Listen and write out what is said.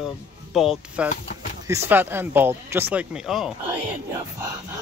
Bald, fat. He's fat and bald, just like me. Oh. I am your father.